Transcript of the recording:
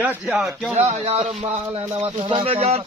جی ہاں، کیوں؟ یار، مال ہے نا، تساں یار۔